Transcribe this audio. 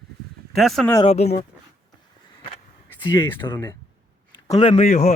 Те саме робимо з цієї сторони. Коли ми його